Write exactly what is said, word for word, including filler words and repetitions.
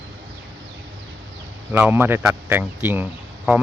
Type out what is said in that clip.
เราไม่ได้ตัดแต่งกิ่งเพราะ